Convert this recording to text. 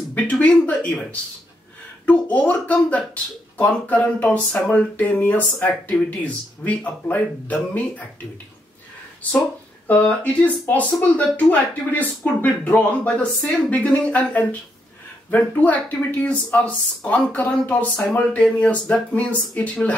Between the events. To overcome that concurrent or simultaneous activities, we apply dummy activity. So it is possible that two activities could be drawn by the same beginning and end. When two activities are concurrent or simultaneous, that means it will